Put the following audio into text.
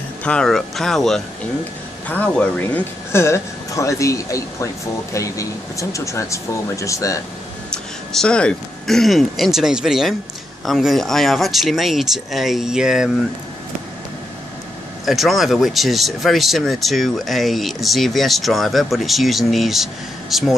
Powering by the 8.4 kV potential transformer just there. So in today's video, I have actually made a driver which is very similar to a ZVS driver, but it's using these small